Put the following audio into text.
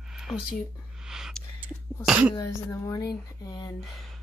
We'll see you guys in the morning, and.